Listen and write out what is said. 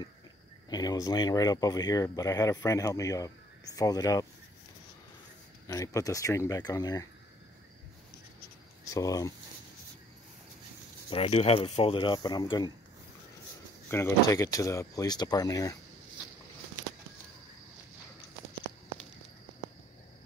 And it was laying right up over here, but I had a friend help me fold it up, and he put the string back on there. So, but I do have it folded up, and I'm gonna go take it to the police department here.